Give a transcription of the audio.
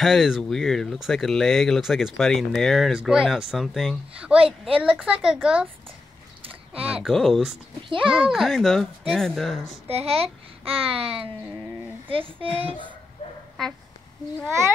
That is weird. It looks like a leg. It looks like it's fighting there and it's growing out something. Wait, it looks like a ghost. A ghost? Yeah. Oh, kind of. Yeah, it does. The head, and this is... I